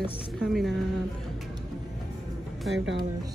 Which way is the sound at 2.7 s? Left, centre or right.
Right.